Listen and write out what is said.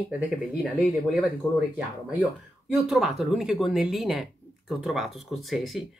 Vedete che bellina, lei le voleva di colore chiaro, ma io ho trovato le uniche gonnelline che ho trovato scozzesi.